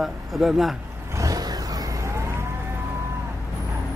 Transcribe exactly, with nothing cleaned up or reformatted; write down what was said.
Ano na.